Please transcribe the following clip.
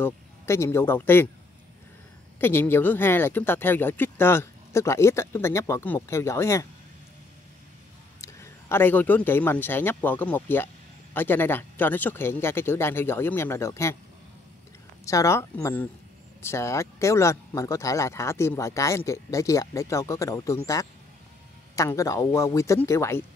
Được cái nhiệm vụ đầu tiên. Cái nhiệm vụ thứ hai là chúng ta theo dõi Twitter, tức là X, chúng ta nhấp vào cái mục theo dõi ha. Ở đây cô chú anh chị mình sẽ nhấp vào cái mục gì ạ? Ở trên đây nè, cho nó xuất hiện ra cái chữ đang theo dõi giống em là được ha. Sau đó mình sẽ kéo lên, mình có thể là thả tim vài cái anh chị, để chi ạ? Để cho có cái độ tương tác, tăng cái độ uy tín kiểu vậy.